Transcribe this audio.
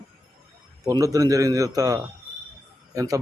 పునరుద్ధరణ జరిగిన తర్వాత ఎంత.